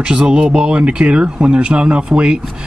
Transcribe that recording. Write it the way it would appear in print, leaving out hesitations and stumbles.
Which is a low ball indicator when there's not enough weight.